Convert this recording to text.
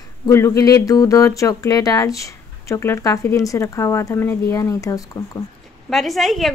गुल्लू के लिए दूध और चॉकलेट, आज चॉकलेट काफ़ी दिन से रखा हुआ था, मैंने दिया नहीं था उसको। बारिश आई क्या?